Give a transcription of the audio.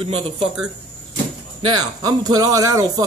Motherfucker. Now, I'm gonna put all that on fucking.